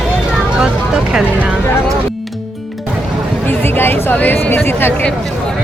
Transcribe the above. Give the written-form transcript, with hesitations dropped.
কত খেলনা। Busy guys, always busy থাকে।